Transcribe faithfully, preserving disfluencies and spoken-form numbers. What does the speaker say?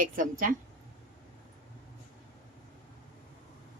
एक चमचा.